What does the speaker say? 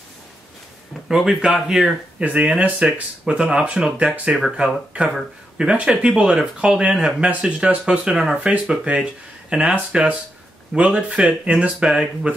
And what we've got here is the NS6 with an optional Decksaver cover. We've actually had people that have called in, have messaged us, posted on our Facebook page, and asked us, will it fit in this bag